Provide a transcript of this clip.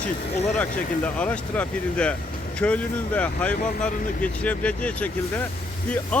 Olarak şekilde araç trafiğinde köylünün ve hayvanlarını geçirebileceği şekilde bir